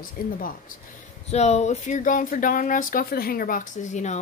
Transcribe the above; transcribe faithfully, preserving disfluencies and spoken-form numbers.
In the box. So if you're going for Donruss, go for the hanger boxes, you know.